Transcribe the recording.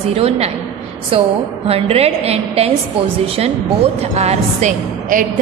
09. So 100 and tens position both are same. At